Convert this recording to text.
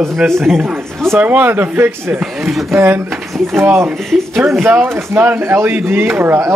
Was missing, so I wanted to fix it, and well, turns out it's not an LED or a